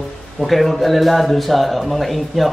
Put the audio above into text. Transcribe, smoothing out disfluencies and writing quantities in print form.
Huwag kayong mag-alala dun sa mga ink niya.